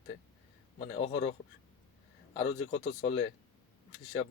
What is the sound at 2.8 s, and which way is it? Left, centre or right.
Speech, left.